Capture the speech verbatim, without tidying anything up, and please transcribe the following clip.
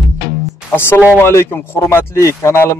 Assalomu alaykum, hurmatli kanalimiz.